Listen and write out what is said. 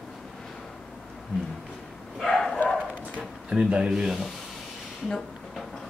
Any diarrhea or not? Nope.